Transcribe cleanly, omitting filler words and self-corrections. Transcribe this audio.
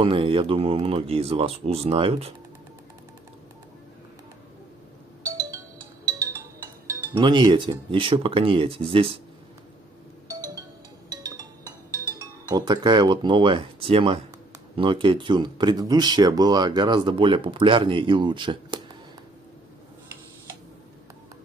Я думаю, многие из вас узнают. Но не эти, еще пока не эти. Здесь вот такая вот новая тема Nokia Tune. Предыдущая была гораздо более популярнее и лучше.